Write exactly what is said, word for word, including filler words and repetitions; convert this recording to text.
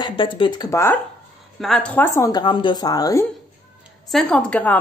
حبات بيض كبار مع trois cents grammes de farine، cinquante غرام.